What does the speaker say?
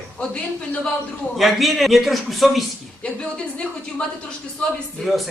Один пильнував другого. Jakby jeden měl trošku sovisti, Якби один з них хотів мати трошки совісті, druhého se.